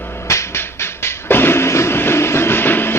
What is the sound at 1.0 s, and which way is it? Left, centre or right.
Music, left.